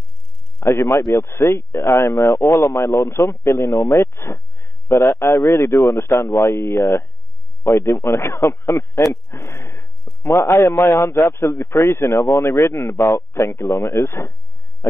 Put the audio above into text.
As you might be able to see, I'm all on my lonesome, Billy no mates, but I really do understand why he didn't want to come. I mean, my hands are absolutely freezing. I've only ridden about 10 kilometers. I